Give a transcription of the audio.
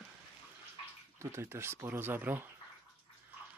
Tutaj też sporo zabrał.